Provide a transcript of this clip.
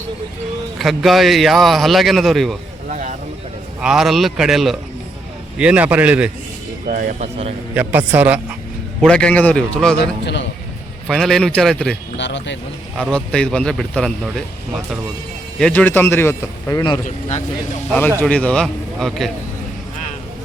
ಕಗ್ಗ ಯಾವ ಹಲ್ಲಾಗೇನದವ್ರಿ ಇವು? ಆರಲ್ಲು ಕಡೆಯಲ್ಲು. ಏನು ವ್ಯಾಪಾರ ಹೇಳಿರಿ? 70,000. 70,000. ಕೂಡಕ್ಕೆ ಹೆಂಗದವ್ರಿ ಇವು? ಚಲೋ ಅದಾವ ರೀ? ಚಲೋ. ಫೈನಲ್ ಏನು ವಿಚಾರ ಐತ್ರಿ? ಒಂದು 65. 65 ಬಂದರೆ ಬಿಡ್ತಾರಂತ ನೋಡಿ, ಮಾತಾಡ್ಬೋದು. ಎಷ್ಟು ಜೋಡಿ ತಂದ್ರಿ ಇವತ್ತು ಪ್ರವೀಣ್ ಅವ್ರು? ನಾಲ್ಕು. ನಾಲ್ಕು ಜೋಡಿ ಇದಾವ, ಓಕೆ.